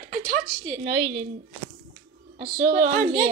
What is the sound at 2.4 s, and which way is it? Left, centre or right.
Speech, right.